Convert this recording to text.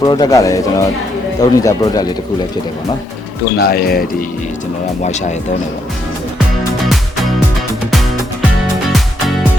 Product ကလည်းကျွန်တော်သုံးနေကြ product လေးတစ်ခုလည်းဖြစ်တယ်ပေါ့နော်။ Toner ရဲ့ဒီကျွန်တော်က moisture ရဲ့သုံးတယ်ပေါ့။